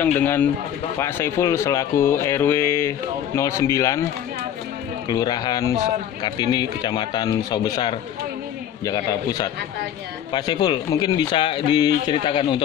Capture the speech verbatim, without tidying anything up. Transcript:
Dengan Pak Saiful selaku R W nol sembilan Kelurahan Kartini, Kecamatan Sawah Besar, Jakarta Pusat. Pak Saiful, mungkin bisa diceritakan untuk